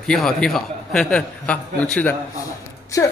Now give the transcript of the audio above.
挺好，挺好。好，你们吃着。吃。